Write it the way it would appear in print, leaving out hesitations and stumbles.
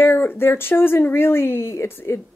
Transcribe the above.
They're chosen really, it